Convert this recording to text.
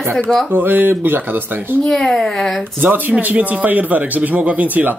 Z tego? No, buziaka dostaniesz. Nie. Załatwimy ci więcej fajerwerek, żebyś mogła więcej latać.